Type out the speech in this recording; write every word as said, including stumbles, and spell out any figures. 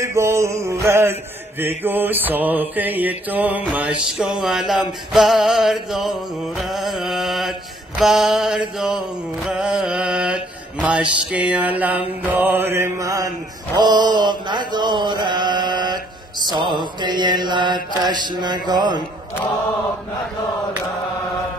ببارد، بگو ساقی تو مشک و علم بردارد، بردارد. مشک علم دار من آب ندارد، ساقی لب تشنگان آب ندارد.